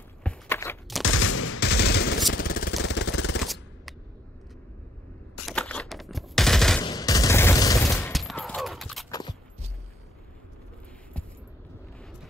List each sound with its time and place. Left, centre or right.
0.2 s a sound: centre
1.1 s machine gun: left
2.3 s jackhammer: left
2.8 s vehicle: left
3.4 s machine gun: centre
5.5 s a sound: centre
6.8 s fusillade: centre